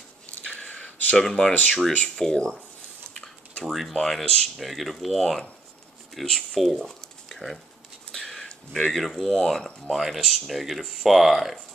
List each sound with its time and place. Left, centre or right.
0.5 s a sound: left
1.5 s speech: left
3.6 s speech: centre
8.1 s a sound: centre
9.3 s speech: centre
9.8 s speech: centre